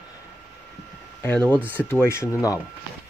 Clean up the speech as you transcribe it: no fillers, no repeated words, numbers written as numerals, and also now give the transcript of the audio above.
And what's the situation now?